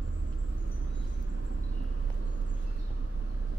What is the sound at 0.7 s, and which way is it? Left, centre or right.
Vehicle, right.